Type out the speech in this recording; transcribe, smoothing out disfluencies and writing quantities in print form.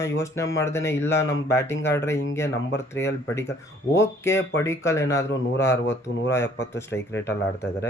ಯೋಚನೆ ಮಾಡ್ದೇ ಇಲ್ಲ, ನಮ್ಮ ಬ್ಯಾಟಿಂಗ್ ಆಡ್ರೆ ಹಿಂಗೆ ನಂಬರ್ 3ಯಲ್ಲಿ ಪಡಿಕಲ್. ಓಕೆ, ಪಡಿಕಲ್ ಏನಾದರೂ 160, 170 ಸ್ಟ್ರೈಕ್ ರೇಟಲ್ಲಿ ಆಡ್ತಾಯಿದ್ದಾರೆ.